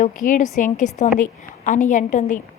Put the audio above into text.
కీడు శంకిస్తోంది అని అంటుంది.